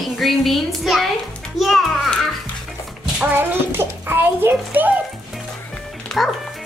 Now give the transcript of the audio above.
Eating green beans today? Yeah. Let me pick. I just pick. Oh.